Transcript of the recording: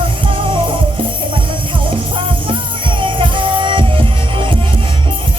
เศร้าให้มันบรรเทาความเหงาในใจ